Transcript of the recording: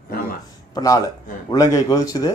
ஆமா. இப்போ 4 உள்ளங்கை கொதிச்சுது.